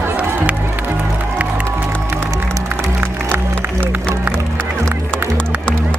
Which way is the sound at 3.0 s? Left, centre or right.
Right.